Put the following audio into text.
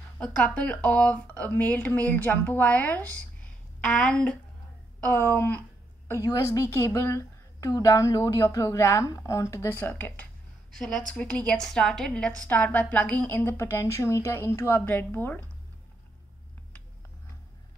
A couple of male-to-male jumper wires and a USB cable to download your program onto the circuit. So let's quickly get started. Let's start by plugging in the potentiometer into our breadboard.